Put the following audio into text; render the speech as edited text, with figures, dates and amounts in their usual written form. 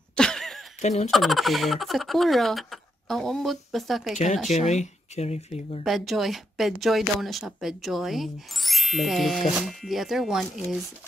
Kani unsa ni flavor? Sakura. Ang umbot basta kay kana siya. Cherry. Cherry flavor. Pejoy. Pejoy daw na siya. Pejoy. Then, the other one is